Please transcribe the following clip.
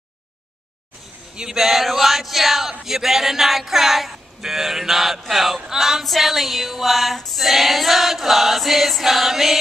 You better watch out. You better not cry. Better not pout. I'm telling you why. Santa Claus is coming.